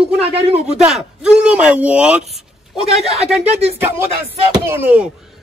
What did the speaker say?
Ukwu na-agari n'obodo a. Do you know my worth? Okay, I can get this car more than seven. Oh.